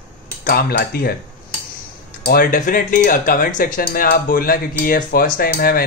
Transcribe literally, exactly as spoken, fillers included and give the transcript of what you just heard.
काम लाती है। और definitely comment section में आप बोलना, क्योंकि ये फर्स्ट टाइम है।